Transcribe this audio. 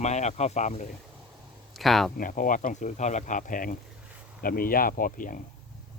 ไม่ให้เอาเข้าฟาร์มเลย ครับ นะเพราะว่าต้องซื้อเข้าราคาแพง เรามีหญ้าพอเพียง